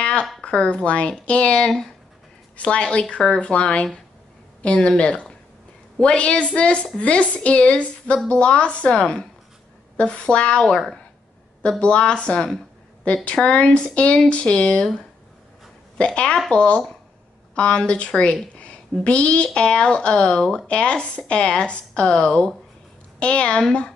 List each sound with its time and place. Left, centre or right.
0.0 s a sound: left
0.4 s a woman's voice: left
11.8 s a woman's voice: left
16.0 s a woman's voice: left